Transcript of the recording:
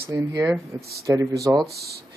In here, it's steady results.